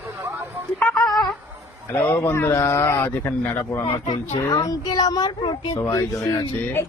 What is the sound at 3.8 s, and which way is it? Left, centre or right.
Speech, left.